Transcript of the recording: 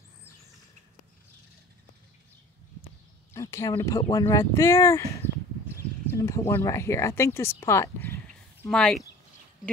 Okay, I'm going to put one right there. I'm going to put one right here. I think this pot might do.